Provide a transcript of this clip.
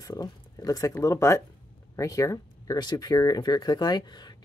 It looks like a little butt right here. Your superior, inferior colliculi.